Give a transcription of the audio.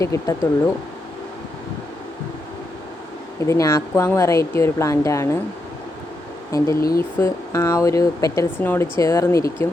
കിട്ടത്തുള്ളൂ. ഇത് നാക്വാങ് വെറൈറ്റി ഒരു പ്ലാന്റാണ്. അതിന്റെ ലീഫ് ആ ഒരു പെറ്റൽസിനോട് ചേർന്നിരിക്കും.